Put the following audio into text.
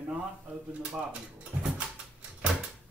Not open the bobbin drawer.